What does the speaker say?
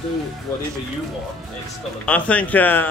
Do whatever you want and still. I think.